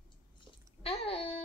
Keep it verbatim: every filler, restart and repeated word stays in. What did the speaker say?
Ah.